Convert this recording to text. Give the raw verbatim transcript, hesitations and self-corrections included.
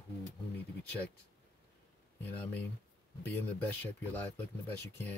who, who need to be checked. You know what I mean? Be in the best shape of your life, looking the best you can.